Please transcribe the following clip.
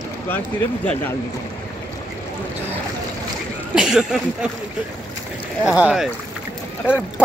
सिर्फ जल डाल देते। अरे।